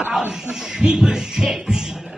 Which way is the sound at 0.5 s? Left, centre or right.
Centre.